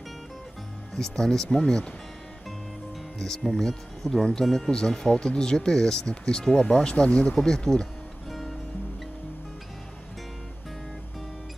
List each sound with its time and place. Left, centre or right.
0.9 s speech: centre
3.2 s speech: centre
8.3 s music: centre